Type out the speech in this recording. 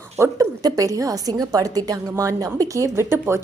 ஒட்டுமொத்த பெரிய அசிங்கப்படுத்திட்டாங்கம்மா, நம்பிக்கையை விட்டு போச்சு.